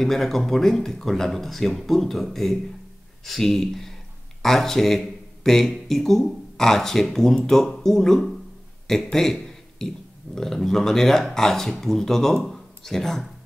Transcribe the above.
Primera componente con la notación punto. Si H es P y Q, H.1 es P. Y de la misma manera H.2 será